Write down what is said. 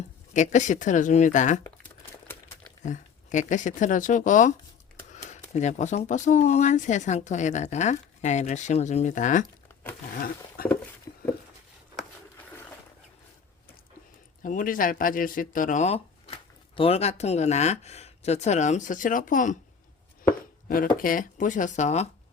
깨끗이 털어줍니다. 깨끗이 털어주고 이제 뽀송뽀송한 새 상토에다가 아이를 심어줍니다. 자, 물이 잘 빠질 수 있도록 돌 같은 거나 저처럼 스티로폼 이렇게 부셔서.